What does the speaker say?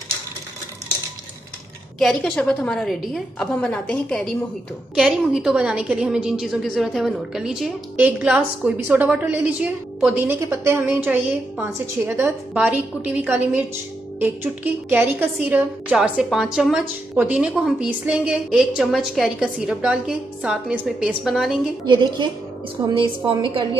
Carry का शरबत हमारा रेडी है। अब हम बनाते हैं carry mojito. Carry mojito बनाने के लिए हमें जिन चीजों की जरूरत है वो नोट कर लीजिए। एक ग्लास कोई भी सोडा वाटर ले लीजिए। पुदीने के पत्ते हमें चाहिए 5 से 6 अदद, बारीक कुटी हुई काली मिर्च 1 चुटकी, कैरी का सिरप 4 से 5 चम्मच। पुदीने को हम पीस लेंगे। 1 चम्मच कैरी का सिरप डाल के साथ में इसमें पेस्ट बना लेंगे। ये देखिए, इसको हमने इस फॉर्म में कर लिया।